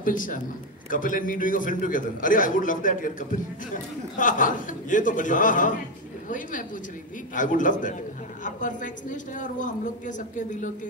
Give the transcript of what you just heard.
Kapil Sharma. Kapil and me doing a film together. अरे, I would love that यार, कपिल। ये तो बढ़िया। हाँ। वही मैं पूछ रही थी। I would love that. आप परफेक्शनिस्ट है और वो हम लोग के सबके दिलों के।